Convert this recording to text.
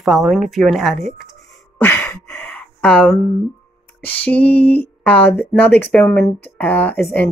Following if you're an addict. Now the experiment is ended.